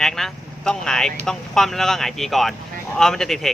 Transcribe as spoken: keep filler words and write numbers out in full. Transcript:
Act นะ ต้องหงายต้องคว่ำแล้วก็หงาย G ก่อนอ๋อมันจะติดเทค